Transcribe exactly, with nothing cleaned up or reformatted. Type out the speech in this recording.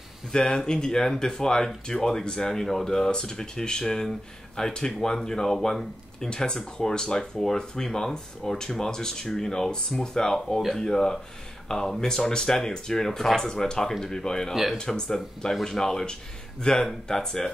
Then in the end, before I do all the exam, you know, the certification, I take one, you know, one intensive course like for three months or two months just to, you know, smooth out all Yeah. the uh, uh, misunderstandings during the process when I'm talking to people, you know, Yeah. in terms of the language knowledge. Then that's it.